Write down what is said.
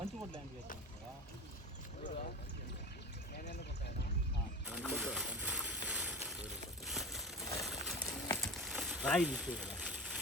రాయి తీసేయాలా?